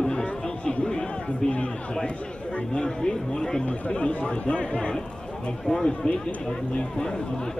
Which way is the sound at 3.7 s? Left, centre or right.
Left.